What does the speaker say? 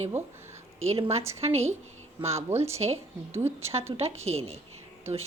নেব। এর মাঝখানেই মা বলছে দুধ ছাতুটা খেয়ে নে। তো।